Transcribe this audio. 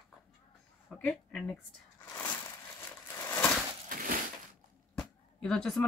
Okay, and next ఇది వచ్చేసి.